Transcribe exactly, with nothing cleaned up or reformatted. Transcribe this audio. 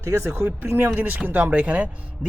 ঠিক আছে? খুবই প্রিমিয়াম জিনিস কিন্তু আমরা এখানে।